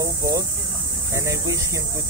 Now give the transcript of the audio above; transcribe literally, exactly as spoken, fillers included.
Both, and I wish him good.